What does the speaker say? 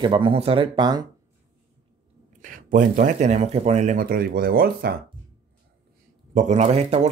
Que vamos a usar el pan, pues entonces tenemos que ponerle en otro tipo de bolsa. Porque una vez esta bolsa